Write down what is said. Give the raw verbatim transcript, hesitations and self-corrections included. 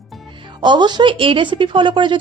অবশ্যই এই recipe follow করে যদি।